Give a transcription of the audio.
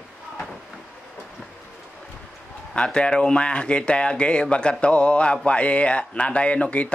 Ati rumah kitai agi baka tu apai nadai anu kitai.